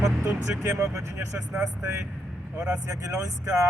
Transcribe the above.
Pod Tuńczykiem o godzinie 16 oraz Jagiellońska.